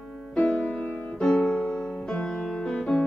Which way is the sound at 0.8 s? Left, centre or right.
Left.